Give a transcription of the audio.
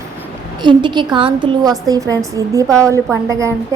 ఇంటికి కాంతులు వస్తాయి ఫ్రెండ్స్. ఈ దీపావళి పండగ అంటే.